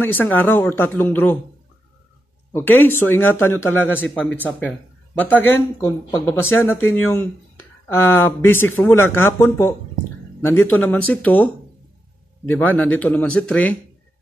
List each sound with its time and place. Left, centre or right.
0.0 s speech: centre
2.5 s speech: centre
12.4 s speech: centre